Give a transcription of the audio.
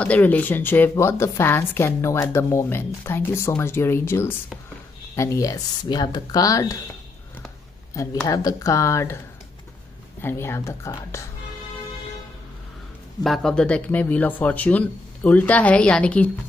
The relationship, what the fans can know at the moment. Thank you so much, dear angels. And yes, we have the card, and we have the card, and we have the card. Back of the deck में Wheel of Fortune उल्टा है, यानी कि।